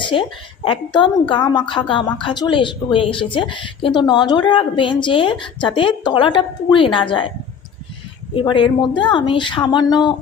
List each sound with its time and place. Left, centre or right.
0.0 s speech: left
8.3 s speech: left